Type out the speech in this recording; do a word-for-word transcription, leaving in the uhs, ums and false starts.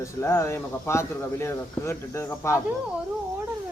அதை நமக்கு பார்த்துருக்கோம், வெளியே கேட்டுட்டு பார்ப்போம். ஒரு ஆர்டர்.